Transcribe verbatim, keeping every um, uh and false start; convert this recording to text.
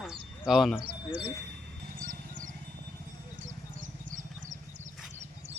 అవునా? ఏది?